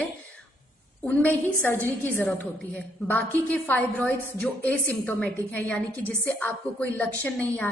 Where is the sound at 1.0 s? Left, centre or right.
Left.